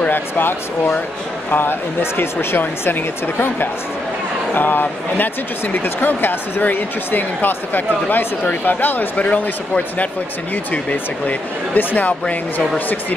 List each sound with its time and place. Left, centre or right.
0.1 s speech: left
9.1 s speech: left